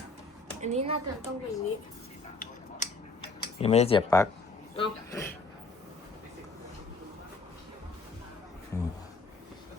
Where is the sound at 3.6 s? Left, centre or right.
Centre.